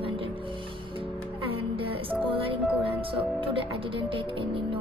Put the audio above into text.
And scholar in Quran. So today I didn't take any.